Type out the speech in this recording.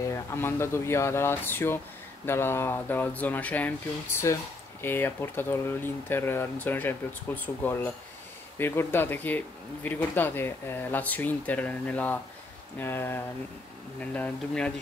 Ha mandato via la Lazio dalla zona Champions e ha portato l'Inter in zona Champions col suo gol. Vi ricordate Lazio-Inter nel 2019?